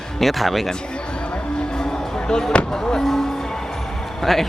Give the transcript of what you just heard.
นี่ก็ถ่ายไว้กัน โดนกูขอโทษ ไม่